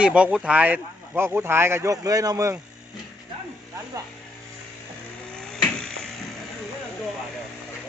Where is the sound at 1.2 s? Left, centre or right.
Right.